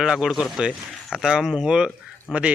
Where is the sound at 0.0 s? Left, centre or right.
Centre.